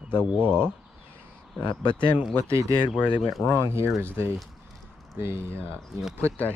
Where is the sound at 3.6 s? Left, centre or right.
Right.